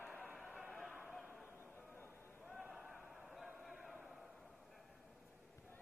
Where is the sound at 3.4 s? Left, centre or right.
Centre.